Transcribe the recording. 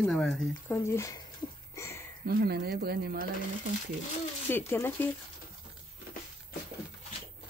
Con Gina. No se me porque ni mala viene con filo. Sí, tiene filo.